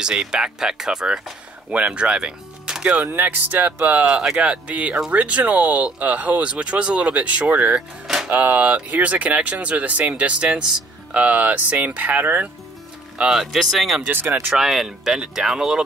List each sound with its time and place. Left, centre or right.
0.0 s speech: centre
3.0 s speech: right
13.2 s speech: centre